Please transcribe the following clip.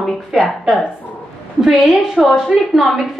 Factors. Various social economic.